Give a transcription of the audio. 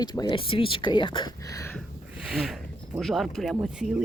Моя свічка як пожар прямо цілий.